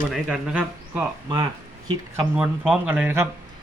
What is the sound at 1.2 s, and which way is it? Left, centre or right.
Speech, centre.